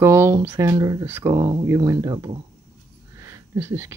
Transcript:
Skull, Sandra the skull, you win double. This is cute.